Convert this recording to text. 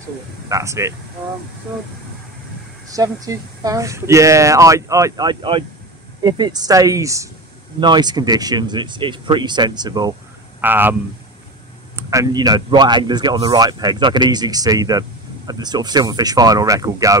That's it. So 70 pounds. Yeah, I if it stays nice conditions, it's pretty sensible. And you know, right anglers get on the right pegs. I could easily see the sort of silverfish final record go.